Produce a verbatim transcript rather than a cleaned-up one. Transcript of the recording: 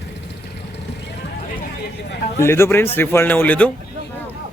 લીધું પ્રિન્સ, શ્રીફળ ને એવું લીધું?